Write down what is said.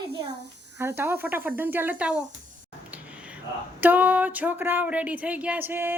હાલો તો આવો, ફટાફટ દંતિયા લેતા આવો. તો છોકરાઓ રેડી થઈ ગયા છે.